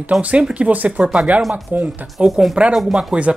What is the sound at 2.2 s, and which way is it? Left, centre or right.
Speech, right.